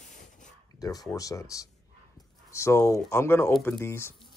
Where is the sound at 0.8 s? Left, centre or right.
Centre.